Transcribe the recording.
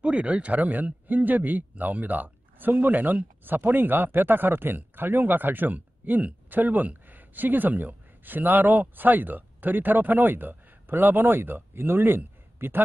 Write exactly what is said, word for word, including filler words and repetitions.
뿌리를 자르면 흰즙이 나옵니다. 성분에는 사포닌과 베타카로틴, 칼륨과 칼슘, 인, 철분, 식이섬유, 시나로사이드, 트리테르페노이드, 플라보노이드, 이눌린, 비타민.